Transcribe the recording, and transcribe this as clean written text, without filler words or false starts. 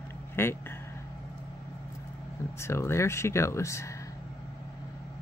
Okay, and so there she goes.